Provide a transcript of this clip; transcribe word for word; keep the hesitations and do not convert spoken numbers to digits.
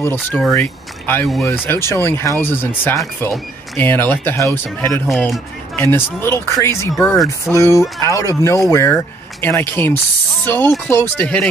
Little story. I was out showing houses in Sackville, and I left the house, I'm headed home, and this little crazy bird flew out of nowhere, and I came so close to hitting.